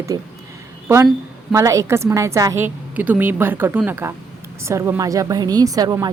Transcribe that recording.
पण मला एकच म्हणायचं आहे की तुम्ही भरकटू नका. सर्व माझ्या बहिणी, सर्व माझ्या.